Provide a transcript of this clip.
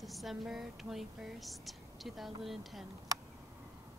December 21st, 2010.